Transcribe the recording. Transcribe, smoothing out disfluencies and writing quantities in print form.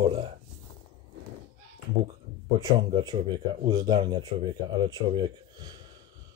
Bóg pociąga człowieka, uzdalnia człowieka, ale człowiek